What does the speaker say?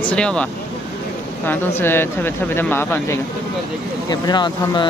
资料吧，反正都是特别特别的麻烦，这个也不知道他们。